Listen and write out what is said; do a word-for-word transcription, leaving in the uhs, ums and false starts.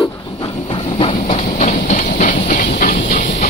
(no speech)